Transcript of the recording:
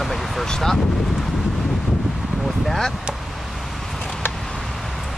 At your first stop. And with that,